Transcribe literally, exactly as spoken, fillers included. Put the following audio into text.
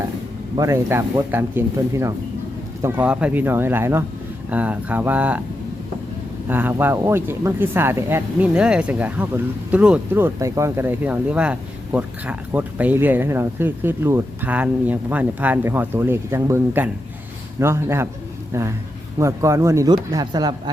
บ่ได้ตามกฎตามเกณฑ์เพิ่นพี่น้อง ต้องขออภัยพี่น้องหลายๆเนาะอ่าข่าวว่า อ่าหากว่าโอ้ยมันคือซาแต่แอดมินเอ้ยจังก็เฮาก็ตรูดตรูดไปก่อนก็ได้พี่น้องหรือว่ากดขะกดไปเรื่อยนะพี่น้องคือคือรูดผ่านอหย่างประมาณนี้ผ่านไปฮอดตัวเลขจังเบิ่งกัน เนาะนะครับอ่างวดก่อนงวดนี้หลุดนะครับสำหรับ